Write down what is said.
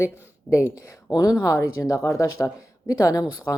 Değil. Onun haricinde kardeşler bir tane muskanın.